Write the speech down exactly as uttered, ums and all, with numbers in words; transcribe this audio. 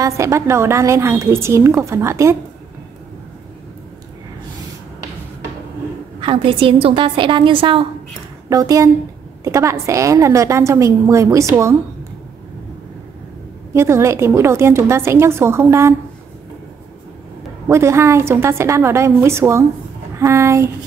Ta sẽ bắt đầu đan lên hàng thứ chín của phần họa tiết. Hàng thứ chín chúng ta sẽ đan như sau. Đầu tiên thì các bạn sẽ lần lượt đan cho mình mười mũi xuống. Như thường lệ thì mũi đầu tiên chúng ta sẽ nhấc xuống không đan. Mũi thứ hai chúng ta sẽ đan vào đây một mũi xuống. hai.